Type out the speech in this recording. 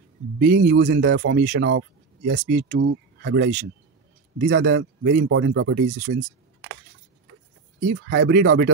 being used in the formation of sp2 hybridization. These are the very important properties, students. If hybrid orbital